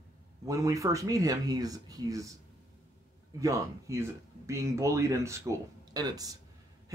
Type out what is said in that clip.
When we first meet him, he's young. He's being bullied in school, and it's